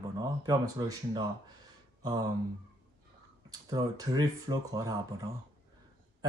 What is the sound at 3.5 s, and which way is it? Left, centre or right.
Speech, centre.